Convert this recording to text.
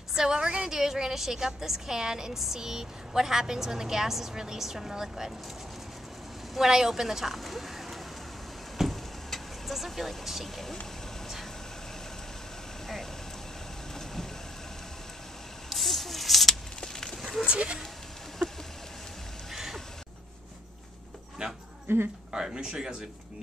So what we're going to do is we're going to shake up this can and see what happens when the gas is released from the liquid. When I open the top. It doesn't feel like it's shaking. All right. No? Mm-hmm. All right, I'm going to show you guys a